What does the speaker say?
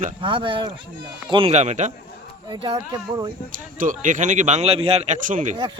হ্যাঁ, বাসিন্দা। কোন গ্রাম এটা? এটা হচ্ছে বড়ই। তো এখানে কি বাংলা বিহার একসঙ্গে?